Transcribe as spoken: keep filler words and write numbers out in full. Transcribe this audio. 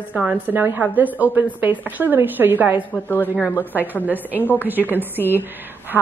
Gone. So now we have this open space. Actually, let me show you guys what the living room looks like from this angle, because you can see how